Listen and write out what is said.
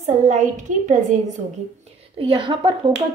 Sunlight की presence होगी। तो यहाँ पर होगा।